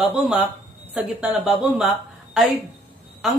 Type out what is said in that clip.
Bubble map, sa gitna ng bubble map ay ang